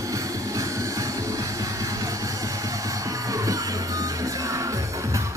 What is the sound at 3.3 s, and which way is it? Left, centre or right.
Music, right.